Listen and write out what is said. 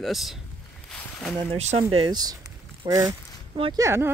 This. And then there's some days where I'm like, yeah, no,